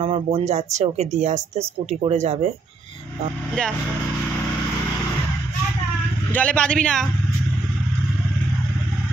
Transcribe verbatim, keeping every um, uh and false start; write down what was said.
আমার বোন যাচ্ছে ওকে দিয়ে আসতে, স্কুটি করে যাবে। যা, জলে পা দিবি না।